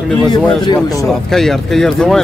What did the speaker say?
كليبه زوينة تبارك الله، تكير تكير زوين.